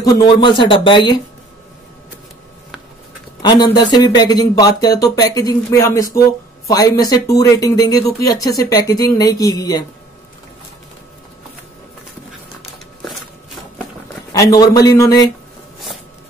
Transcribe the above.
देखो नॉर्मल सा डब्बा है ये। एंड अंदर से भी पैकेजिंग बात करें तो पैकेजिंग में हम इसको 5 में से 2 रेटिंग देंगे क्योंकि अच्छे से पैकेजिंग नहीं की गई है। एंड नॉर्मली इन्होंने।